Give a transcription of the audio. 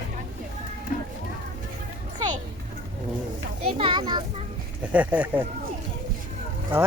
โอเค บ๊ายบายน้อง เอา